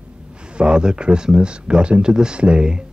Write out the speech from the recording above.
Father Christmas got into the sleigh.